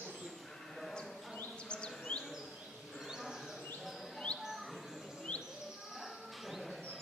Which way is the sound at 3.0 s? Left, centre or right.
Centre.